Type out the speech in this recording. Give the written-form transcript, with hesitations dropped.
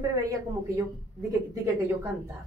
Veía como que yo, dije que yo cantaba.